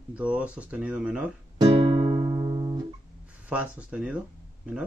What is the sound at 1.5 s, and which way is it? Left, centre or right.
Music, right.